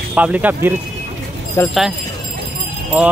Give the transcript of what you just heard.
Public का भीड़ चलता है।